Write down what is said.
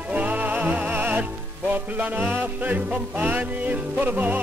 Kłaść, bo dla naszej kompanii.